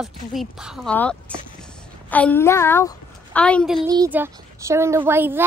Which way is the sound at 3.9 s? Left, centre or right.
Centre.